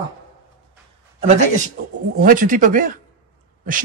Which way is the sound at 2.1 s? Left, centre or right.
Right.